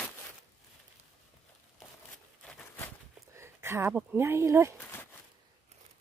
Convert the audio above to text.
ขาบักใหญ่เลย